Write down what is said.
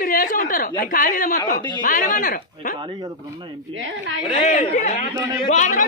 వేసి ఉంటారు ఖాళీలో మొత్తం బాగానే ఉన్నారు. గోదావరి.